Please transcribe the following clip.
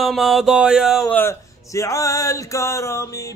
مضى يا واسع الكرم.